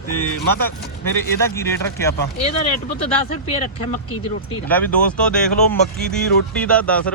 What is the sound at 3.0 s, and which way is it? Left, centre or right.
Speech, centre.